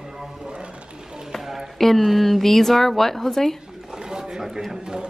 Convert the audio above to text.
And these are what, Jose?